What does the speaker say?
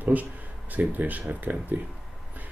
Szintén serkenti.